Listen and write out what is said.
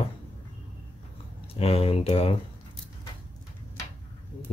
And.